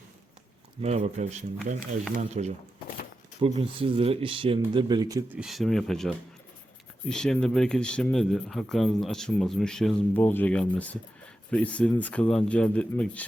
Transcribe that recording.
Merhaba kardeşim, ben Ercüment Hoca. Bugün sizlere iş yerinde bereket işlemi yapacağız. İş yerinde bereket işlemi nedir? Haklarınızın açılması, müşterinizin bolca gelmesi ve istediğiniz kazancı elde etmek için.